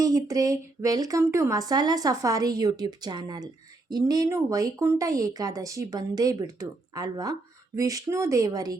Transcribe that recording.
ಸ್ನೇಹಿತರೆ, welcome to Masala Safari YouTube channel. ಇನ್ನೇನು ವೈಕುಂಠ ಏಕಾದಶಿ ಬಂದೇ ಬಿಡ್ತು ಅಲ್ವಾ? ವಿಷ್ಣು ದೇವರಿಗೆ.